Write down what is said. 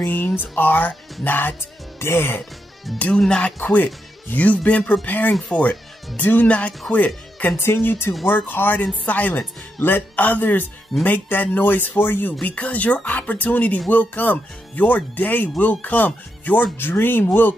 Dreams are not dead. Do not quit. You've been preparing for it. Do not quit. Continue to work hard in silence. Let others make that noise for you, because your opportunity will come. Your day will come. Your dream will